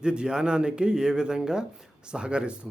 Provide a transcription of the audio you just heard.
ఇది ధ్యానానికి ఏ విధంగా సహకరిస్తుంది?